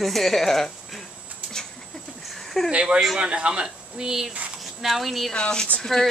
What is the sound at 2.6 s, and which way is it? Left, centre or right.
A woman's voice, right.